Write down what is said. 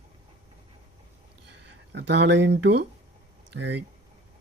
তাহলে ইন্টু এই।